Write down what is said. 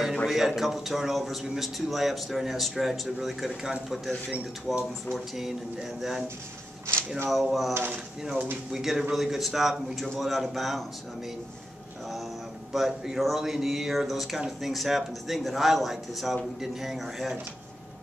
And we had a couple turnovers. We missed two layups during that stretch that really could have kind of put that thing to 12 and 14. And then, we get a really good stop and we dribble it out of bounds. I mean, but early in the year, those kind of things happen. The thing that I liked is how we didn't hang our heads.